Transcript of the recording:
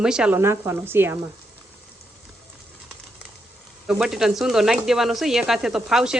મસાલો નાખવાનો છે આમાં. તો બટેટાનો સુંદો નાખી દેવાનો છે. એક હાથે તો ફાવશે.